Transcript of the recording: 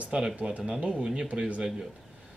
Старой платы на новую не произойдет.